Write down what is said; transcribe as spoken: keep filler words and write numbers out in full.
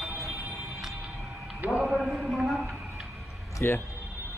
Yeah.